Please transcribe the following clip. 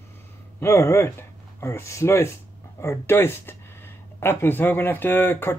Alright, our sliced or diced apples. Now we're going to have to cut